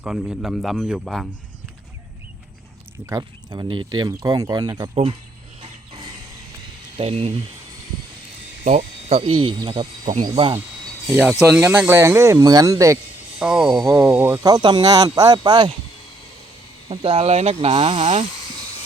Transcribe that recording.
ก่อนมีดำๆอยู่บาง ครับแต่วันนี้เตรียมข้องก่อนนะครับผม เป็น โต๊ะเก้าอี้นะครับของหมู่บ้าน อย่าซนกันนักแรงดิเหมือนเด็ก โอ้โหเขาทำงานไปไป มันจะอะไรนักหนาฮะ